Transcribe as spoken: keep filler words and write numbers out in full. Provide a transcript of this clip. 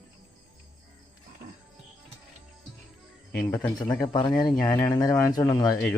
എൺപത്തഞ്ചെന്നൊക്കെ പറഞ്ഞാൽ ഞാനാണ് ഇന്നലെ വാങ്ങിച്ചുകൊണ്ട് വന്നത്.